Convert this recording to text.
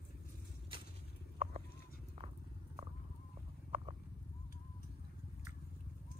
(no speech)